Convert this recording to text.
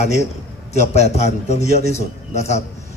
นี้เกือบ 8,000 ช่วงที่เยอะที่สุดนะครับ